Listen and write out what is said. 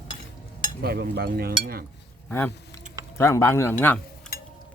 ใบบางๆเนี่ยงาม งาม สร้างบางเนื้องาม